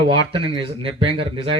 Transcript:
వార్తని నిర్భయంగా నిజాయితీ.